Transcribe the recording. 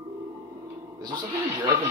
Is there something in here I can